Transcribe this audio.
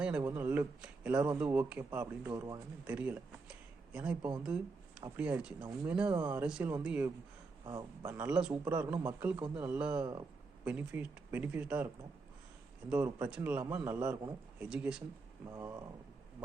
எனக்கு வந்து நல்ல எல்லோரும் வந்து ஓகேப்பா அப்படின்ட்டு வருவாங்கன்னு தெரியலை. ஏன்னா இப்போ வந்து அப்படி ஆயிடுச்சு. நான் உண்மையான அரசியல் வந்து நல்லா சூப்பராக இருக்கணும், மக்களுக்கு வந்து நல்லா பெனிஃபிட்டாக இருக்கணும், எந்த ஒரு பிரச்சனை இல்லாமல் நல்லா இருக்கணும். எஜுகேஷன்.